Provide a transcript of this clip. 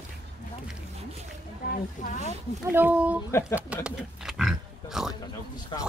Hallo.